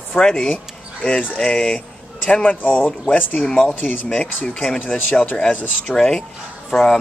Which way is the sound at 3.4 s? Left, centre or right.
Centre.